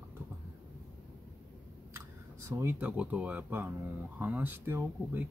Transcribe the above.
とかね。そういったことはやっぱ話しておくべ。